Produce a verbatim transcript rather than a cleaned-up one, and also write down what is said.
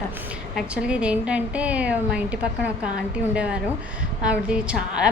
యాక్చువల్గా ఇదేంటంటే మా ఇంటి పక్కన ఒక ఆంటీ ఉండేవారు. ఆవిడది చాలా.